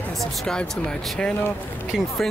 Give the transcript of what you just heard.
And subscribe to my channel, King Fringe.